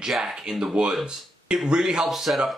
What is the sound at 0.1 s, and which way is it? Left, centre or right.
Speech, centre.